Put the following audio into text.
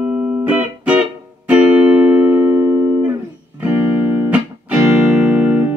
(no speech)